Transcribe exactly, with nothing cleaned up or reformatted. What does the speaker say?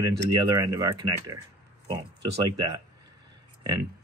Into the other end of our connector. Boom, just like that. And